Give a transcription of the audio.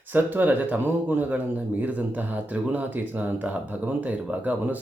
ಸತ್ವ ರಜ ತಮೋಗುಣಗಳನ್ನು ಮೀರಿದಂತಹ ತ್ರಿಗುಣಾತೀತನಾದಂತಹ ಭಗವಂತ ಇರುವಾಗ ಅವನು.